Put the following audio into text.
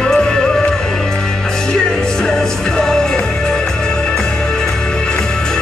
As Jesus kom.